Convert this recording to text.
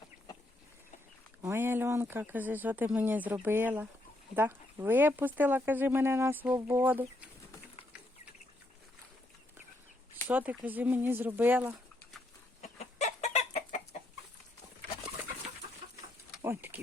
Ой, Альонка, каже, що ти мені зробила? Да? Випустила, каже, мене на свободу. Що ти, каже, мені зробила? Ой, такий.